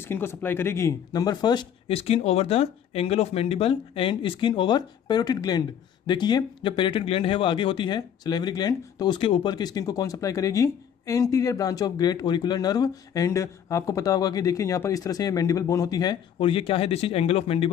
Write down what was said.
Skin को supply करेगी? Number first, skin over the angle of mandible and skin over parotid gland. देखिए जब parotid gland है वो आगे होती है सलाइवरी ग्लैंड, तो उसके ऊपर की स्किन को कौन सप्लाई करेगी? Anterior branch of great auricular nerve. And आपको पता होगा कि देखिए यहाँ पर इस तरह से मैंडिबल बोन होती है और ये क्या है, this is angle of mandible.